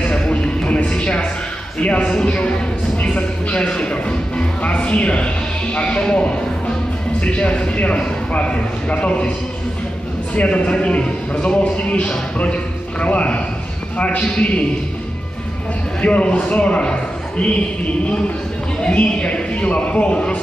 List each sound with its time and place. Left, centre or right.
0.1 s a sound: left
1.8 s a man's voice: left
10.4 s a man's voice: left
16.0 s a man's voice: left